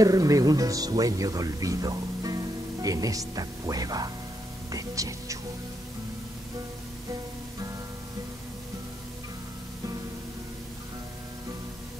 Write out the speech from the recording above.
Un sueño de olvido en esta cueva de Chechu.